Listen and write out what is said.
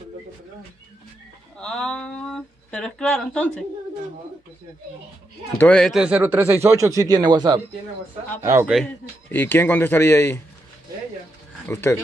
Ah, pero es claro entonces. Entonces este 0368 sí tiene WhatsApp. Sí, tiene WhatsApp. Ah, ok. ¿Y quién contestaría ahí? Ella. Usted.